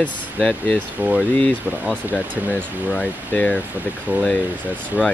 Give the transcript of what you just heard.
That is for these, but I also got 10 minutes right there for the clays. That's right.